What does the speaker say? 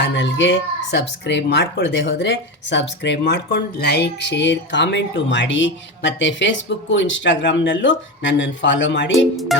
ಚಾನಲ್ಗೆ ಸಬ್ಸ್ಕ್ರೈಬ್ ಮಾಡ್ಕೊಳ್ಳದೆ ಹೋದರೆ ಸಬ್ಸ್ಕ್ರೈಬ್ ಮಾಡ್ಕೊಂಡು like, share, comment ಮಾಡಿ. ಮತ್ತು ಫೇಸ್ಬುಕ್ಕು, ಇನ್ಸ್ಟಾಗ್ರಾಮ್ನಲ್ಲೂ ನನ್ನನ್ನು ಫಾಲೋ ಮಾಡಿ.